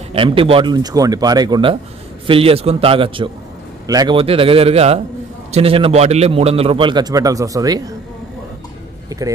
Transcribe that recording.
Empty bottle ఉంచుకోండి, పారేయకుండా fill చేసుకుని తాగొచ్చు. లేకపోతే దగ్గర దగ్గరగా చిన్న చిన్న బాటిల్లే 300 రూపాయలు ఖర్చు పెట్టాల్సి వస్తుంది. ఇక్కడ.